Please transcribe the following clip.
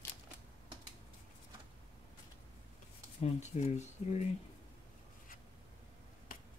1, 2, 3.